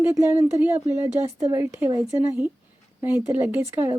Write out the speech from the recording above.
घेतल्यानंतरही आपल्याला जास्त वेळ ठेवायचं नाही, नाहीतर लगेच काळं.